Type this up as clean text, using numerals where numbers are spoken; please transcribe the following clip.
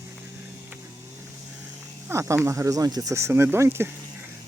А там на горизонті це сини доньки.